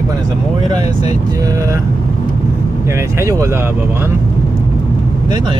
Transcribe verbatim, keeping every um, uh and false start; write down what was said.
Ez a Moira, ez egy, ilyen egy hegyoldalban van, de egy nagyon